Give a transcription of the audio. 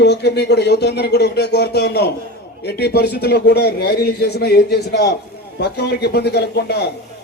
ఒక్కరిని కూడా యువత అందరినీ కూడా ఒకటే కోరుతా ఉన్నాం, ఎట్టి పరిస్థితుల్లో కూడా ర్యాలీలు చేసినా ఏం చేసినా పక్క వారికి ఇబ్బంది కలగకుండా.